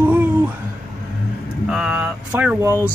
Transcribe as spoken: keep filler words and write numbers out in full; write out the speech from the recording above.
Uh, firewalls.